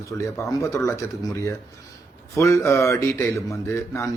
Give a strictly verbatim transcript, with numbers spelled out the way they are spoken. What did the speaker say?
சொல்லி. அப்போ ஐம்பத்தொரு லட்சத்துக்கு உரிய ஃபுல் டீட்டெயிலும் வந்து நான்.